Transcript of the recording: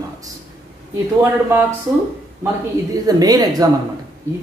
Marks. ఈ 200 marks మనకి ఇది the main exam అనమాట.